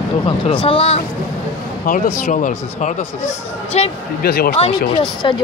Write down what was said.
Orxan, Turan. Salam. Hardasınız uşaqlar siz? Hardasınız? Biraz yavaş danış, yavaş. Olimpiya.